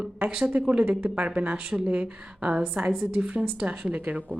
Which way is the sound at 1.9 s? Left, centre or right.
Right.